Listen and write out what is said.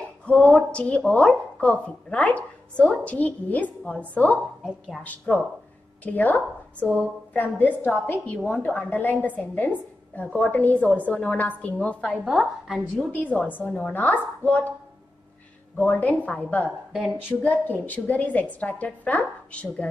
Hot tea or coffee, right? So tea is also a cash crop. Clear? So from this topic you want to underline the sentence, cotton is also known as king of fiber and jute is also known as what? Golden fiber. Then sugar cane. Sugar is extracted from sugar.